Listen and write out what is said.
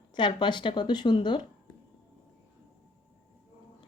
চারপাশটা কত সুন্দর।